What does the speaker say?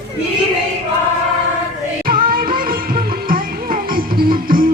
வாழ்வளிக்கும் வள்ளலுக்கு.